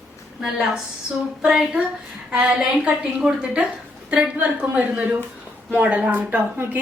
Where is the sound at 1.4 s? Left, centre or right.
Centre.